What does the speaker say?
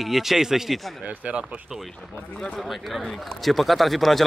E ceai, să știți. Asta era toștou aici, de bun. Ce păcat ar fi până.